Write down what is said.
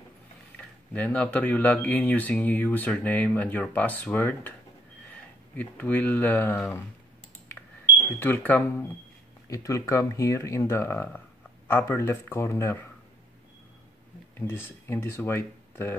Then after you log in using your username and your password, it will come here in the upper left corner in this white.